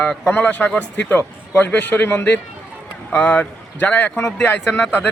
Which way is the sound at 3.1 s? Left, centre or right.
Centre.